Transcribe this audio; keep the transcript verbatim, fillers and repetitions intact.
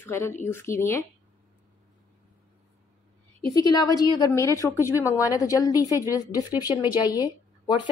वगैरह यूज़ की हुई हैं। इसी के अलावा जी अगर मेरे थ्रू कुछ भी मंगवाना है तो जल्दी से डिस्क्रिप्शन में जाइए, व्हाट्सएप।